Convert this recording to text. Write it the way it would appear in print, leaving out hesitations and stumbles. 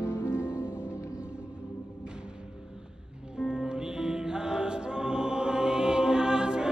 Morning has broken.